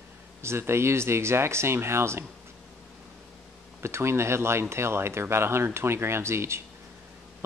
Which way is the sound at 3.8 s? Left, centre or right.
Right.